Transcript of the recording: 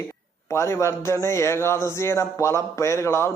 பரிவர்த்தனை ஏகாதசி என பல பெயர்களால்.